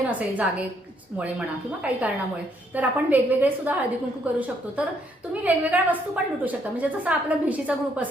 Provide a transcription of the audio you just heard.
नसेल जागेमुळे म्हणा किंवा काही कारणामुळे, तर आपण वेगवेगळे सुद्धा हळदी कुंकू करू शकतो. तर तुम्ही वेगवेगळ्या वस्तू पण लुटू शकता. म्हणजे जसं आपलं भिशीचा ग्रुप असेल.